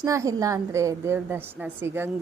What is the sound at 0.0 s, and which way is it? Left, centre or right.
A woman's voice, centre.